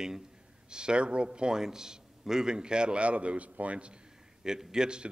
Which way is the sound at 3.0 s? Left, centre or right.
Right.